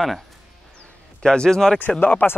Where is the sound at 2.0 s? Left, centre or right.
Left.